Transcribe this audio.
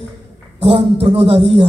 ¿Cuánto no daría?